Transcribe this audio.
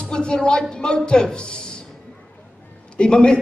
With the right motives.